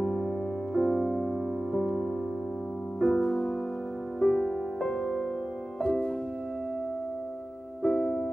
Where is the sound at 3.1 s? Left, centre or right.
Centre.